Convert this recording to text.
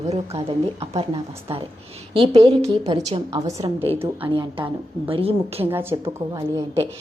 ఎవరో కాదండి, అపర్ణ వస్తారే. ఈ పేరుకి పరిచయం అవసరం లేదు అని అంటాను. మరీ ముఖ్యంగా చెప్పుకోవాలి అంటే